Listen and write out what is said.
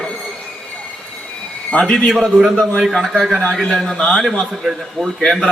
അതിതീവ്ര ദുരന്തമായി കണക്കാക്കാനാകില്ല എന്ന് 4 മാസം കഴിഞ്ഞപ്പോൾ കേന്ദ്ര